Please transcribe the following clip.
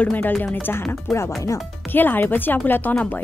Medal ल्याउने चाहना पूरा भएन। खेल हारेपछि आफूलाई तनाव।